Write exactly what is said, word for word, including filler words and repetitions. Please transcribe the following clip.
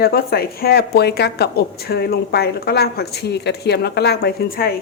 แล้วก็ใส่แค่โป๊ยกั๊กกับอบเชยลงไป แล้วก็รากผักชีกระเทียมแล้วก็รากใบขึ้นช่าย